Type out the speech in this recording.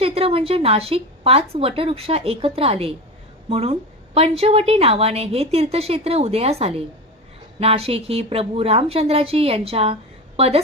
क्षेत्र म्हणजे नाशिक. पाच वटवृक्ष एकत्र आले म्हणून पंचवटी नावाने हे तीर्थक्षेत्र उदयास आले. नाशिक ही प्रभू रामचंद्राजी यांच्या पद.